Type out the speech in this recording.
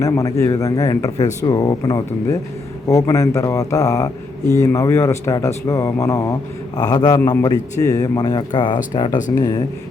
మనకి ఈ విధంగా ఇంటర్ఫేస్ ఓపెన్ అవుతుంది. ఓపెన్ అయిన తర్వాత ఈ now your స్టేటస్లో మనం ఆధార్ నంబర్ ఇచ్చి మన యొక్క స్టేటస్ని.